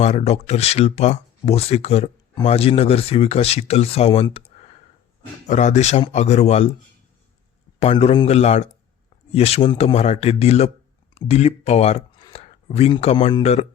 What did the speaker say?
Doctor Shilpa Bhosekar, माजी नगरसेविका शीतल सावंत, राधेश्याम अगरवाल, पांडुरंग लाड, यशवंत मराठे, Dilip Pawar, wing commander.